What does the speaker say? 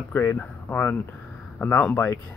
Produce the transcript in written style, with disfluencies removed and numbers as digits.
Upgrade on a mountain bike.